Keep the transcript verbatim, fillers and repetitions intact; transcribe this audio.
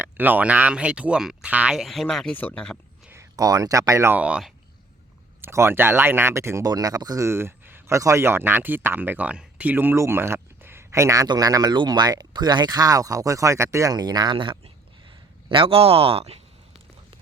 หล่อน้ำให้ท่วมท้ายให้มากที่สุดนะครับ ก่อนจะไปหล่อ ก่อนจะไล่น้ำไปถึงบนนะครับ ก็คือค่อยๆหยอดน้ำที่ต่ำไปก่อน ที่ลุ่มๆนะครับ ให้น้ำตรงนั้นนะมันลุ่มไว้ เพื่อให้ข้าวเขาค่อยๆ กระเตื้องหนีน้ำนะครับ แล้วก็